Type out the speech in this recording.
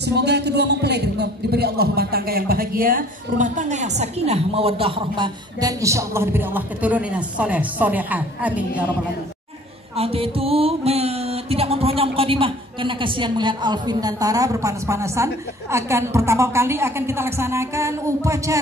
Semoga kedua mempelai diberi Allah rumah tangga yang bahagia, rumah tangga yang sakinah, mawaddah, rahmah, dan insya Allah diberi Allah keturunan yang soleh, solehah. Amin ya rabbal alamin. Untuk itu tidak memperpanjang mukadimah karena kasihan melihat Alvin dan Tara berpanas-panasan. Akan pertama kali akan kita laksanakan upacara.